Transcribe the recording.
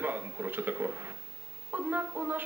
Коротше такого. Однак у